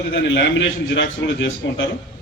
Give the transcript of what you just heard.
దాన్ని lamination xerox కూడా చేసుకుంటారు.